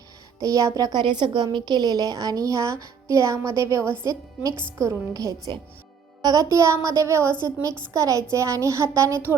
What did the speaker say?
तर या प्रकारे सगळं मी केलेलं आहे आणि ह्या तिळामध्ये व्यवस्थित मिक्स करून घ्यायचे. बघा, तिळामध्ये व्यवस्थित मिक्स करायचे आणि हाताने थोडं.